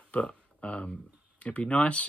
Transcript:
But it'd be nice.